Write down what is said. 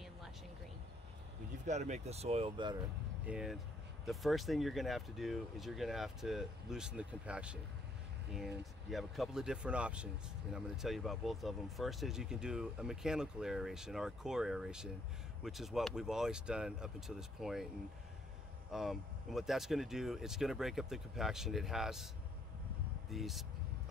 And lush and green. You've got to make the soil better. And the first thing you're going to have to do is you're going to have to loosen the compaction. And you have a couple of different options, and I'm going to tell you about both of them. First is you can do a mechanical aeration or a core aeration, which is what we've always done up until this point. And what that's going to do, it's going to break up the compaction. It has these